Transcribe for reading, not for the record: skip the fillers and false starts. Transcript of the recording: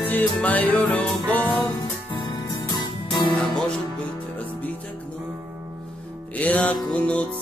Мою любовь, а может быть, разбить окно и окунуться.